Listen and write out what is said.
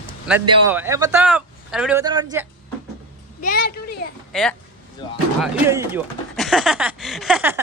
નથી દેવો હવે. એ બતાવ, તારે વિડીયો ઉતારવાનો છે. એ જો, આ એ જો.